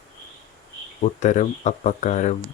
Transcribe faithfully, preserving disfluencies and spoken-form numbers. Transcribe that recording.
ഉത്തരം അപ്പക്കാരം.